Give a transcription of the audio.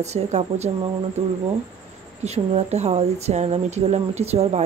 আছে, কাপড় জামাগুলো তুলবো। কি সুন্দর একটা হাওয়া দিচ্ছে। আর মিঠি করলাম, মিঠি চল।